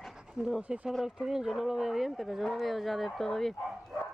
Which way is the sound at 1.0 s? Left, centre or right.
Centre.